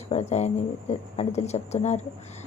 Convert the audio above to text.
పడతాయని పండితులు చెప్తున్నారు.